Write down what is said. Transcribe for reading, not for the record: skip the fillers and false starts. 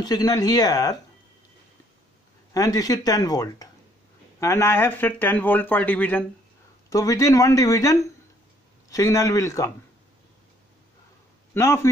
Signal here, and this is 10 volt, and I have set 10 volt per division. So within one division signal will come. Now